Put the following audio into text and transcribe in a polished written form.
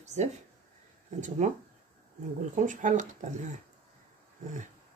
بزاف. هانتوما ما نقول لكمش بحال القطن. ها.